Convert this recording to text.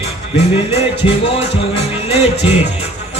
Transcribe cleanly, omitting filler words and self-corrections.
Bebe leche, bocho, bebe leche.